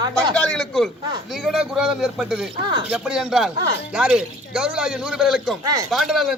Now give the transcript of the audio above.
பங்காளிகளுக்குள் விகட குரோதம் ஏற்பட்டது. எப்படி என்றால், யாரு கௌரவர்களாகிய 100 பேர்களுக்கும் பாண்டவர்கள்.